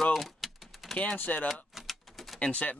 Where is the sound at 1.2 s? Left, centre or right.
Left.